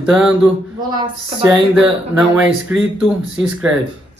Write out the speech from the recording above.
Vou lá. Se ainda não é inscrito, se inscreve.